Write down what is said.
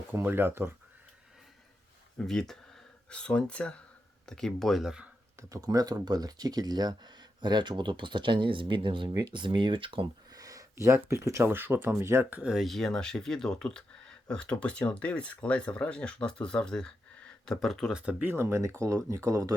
Акумулятор від сонця, такий бойлер. Тобто акумулятор бойлер тільки для гарячого водопостачання з мідним змійовичком. Як підключали, що там, як є наше відео. Тут хто постійно дивиться, складається враження, що у нас тут завжди температура стабільна, ми ніколи, ніколи водою.